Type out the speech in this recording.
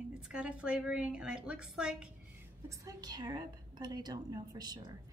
It's got a flavoring and it looks like carob, but I don't know for sure.